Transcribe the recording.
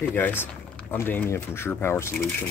Hey guys, I'm Damien from SurePower Solutions.